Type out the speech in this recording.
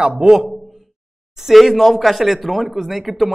Acabou. 6 novos caixas eletrônicos, né, e criptomoedas.